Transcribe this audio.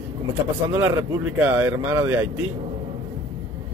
Como está pasando en la República Hermana de Haití.